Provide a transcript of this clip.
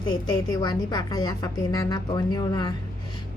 Dasete devā nipākāyā sabbe nānattavaṇṇino,